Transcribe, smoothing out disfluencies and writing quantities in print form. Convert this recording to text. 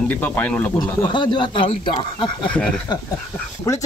கண்டிப்பா பயனுள்ள பொருளாக தான். தள்ளிட்டான். புளிச்ச.